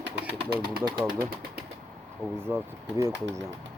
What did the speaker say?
Poşetler burada kaldı. Havuzu artık buraya koyacağım.